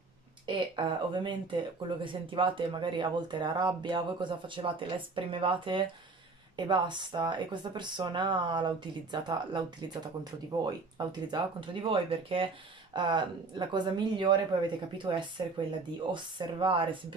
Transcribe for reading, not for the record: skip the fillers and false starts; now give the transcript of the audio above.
E ovviamente quello che sentivate magari a volte era rabbia, voi cosa facevate? La esprimevate e basta, e questa persona l'ha utilizzata contro di voi, la utilizzava contro di voi perché la cosa migliore, poi avete capito, essere quella di osservare semplicemente.